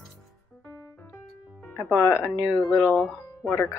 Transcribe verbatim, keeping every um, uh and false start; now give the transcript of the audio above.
I bought a new little watercolor.